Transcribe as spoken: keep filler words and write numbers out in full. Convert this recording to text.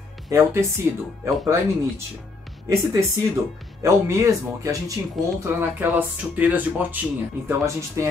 É o tecido, é o Primeknit. Esse tecido é o mesmo que a gente encontra naquelas chuteiras de botinha. Então a gente tem